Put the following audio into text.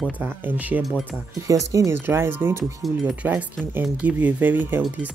Butter and shea butter. If your skin is dry, it's going to heal your dry skin and give you a very healthy